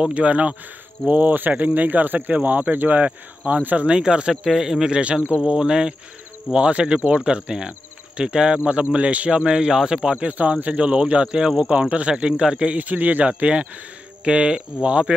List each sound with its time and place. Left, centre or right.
0.1 s speech: right
3.1 s speech: right; by 4.9 s centre
4.9 s speech: right
8.9 s speech: right
10.1 s speech: right
12.7 s speech: right
13.2 s speech: right